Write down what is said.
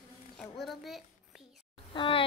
A little bit. Peace. Alright.